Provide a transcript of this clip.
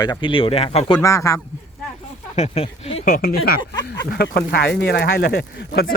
จากพี่หลิวด้วยฮะขอบคุณมากครับ นี่ครับ คนขายไม่มีอะไรให้เลยคน